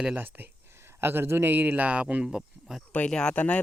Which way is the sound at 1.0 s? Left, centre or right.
Right.